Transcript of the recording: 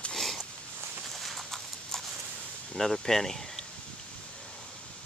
Another penny.